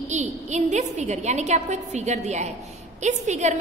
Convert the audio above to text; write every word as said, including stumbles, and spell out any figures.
E in this figure, यानी कि आपको एक फिगर दिया है, इस फिगर।